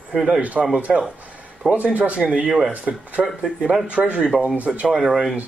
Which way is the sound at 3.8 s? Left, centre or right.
Right.